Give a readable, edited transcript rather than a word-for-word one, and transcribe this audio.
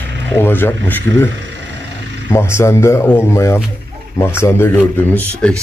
Olacakmış gibi mahzende olmayan, mahzende gördüğümüz eksik.